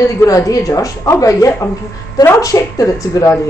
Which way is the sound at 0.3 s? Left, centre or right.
Left.